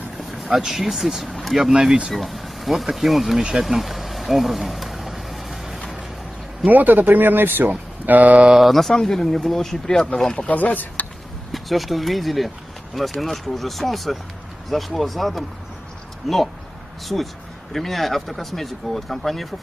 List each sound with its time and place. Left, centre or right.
0.5 s speech: centre
2.1 s speech: centre
3.6 s vehicle: centre
6.6 s speech: right
7.7 s speech: right
8.5 s speech: centre
10.5 s speech: left
11.5 s speech: centre
17.7 s speech: centre